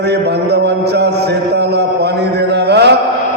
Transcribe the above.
बांधवांच्या शेताला पाणी देणारा.